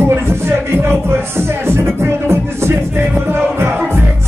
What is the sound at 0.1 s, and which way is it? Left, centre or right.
Music, right.